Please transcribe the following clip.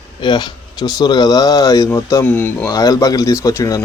Yeah చూస్తారు కదా, ఇది మొత్తం ఆయిల్ బాటిల్ తీసుకొచ్చిండు.